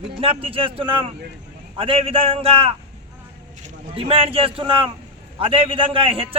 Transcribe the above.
విజ్ఞప్తి చేస్తున్నాం. అదేవిధంగా డిమాండ్ చేస్తున్నాం. అదేవిధంగా.